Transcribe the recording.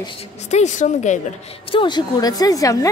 Z tej strony Gamer. W tym odcinku recenzja.